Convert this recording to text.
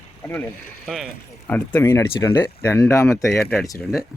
അടുത്ത മീൻ അടിച്ചിട്ടുണ്ട്. രണ്ടാമത്തെ ഏട്ട അടിച്ചിട്ടുണ്ട്.